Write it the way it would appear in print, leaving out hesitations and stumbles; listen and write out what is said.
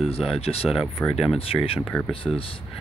Is just set up for demonstration purposes.